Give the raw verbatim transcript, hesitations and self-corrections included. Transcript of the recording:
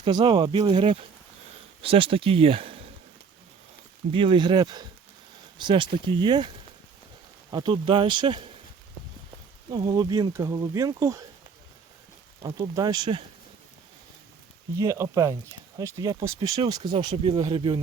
Сказав, а білий гриб все ж таки є. Білий гриб все ж таки є. А тут далі, ну, голубінка, голубінку. А тут далі є опеньки. Бачите, я поспішив, сказав, що білих грибів.